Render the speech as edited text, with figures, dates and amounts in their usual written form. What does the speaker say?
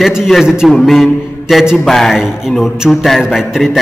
30 USDT will mean 30 by 2 times by 3 times.